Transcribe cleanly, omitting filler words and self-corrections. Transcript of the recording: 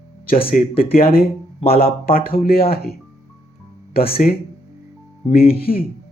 जसे पित्याने मला पाठवले आहे, तसे मीही.